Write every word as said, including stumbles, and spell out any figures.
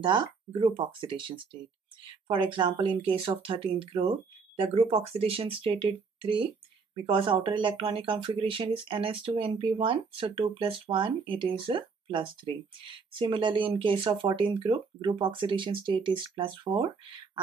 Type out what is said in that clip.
The group oxidation state. For example, in case of thirteenth group, the group oxidation state is three because outer electronic configuration is N S two N P one, so two plus one, it is plus three. Similarly, in case of fourteenth group, group oxidation state is plus four.